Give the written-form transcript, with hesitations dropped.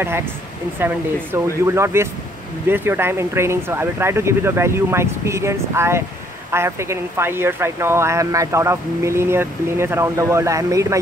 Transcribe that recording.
Hacks in 7 days. So you will not waste your time in training. So I will try to give you the value, my experience I have taken in 5 years right now. I have met a lot of millionaires, billionaires around the world. I have made my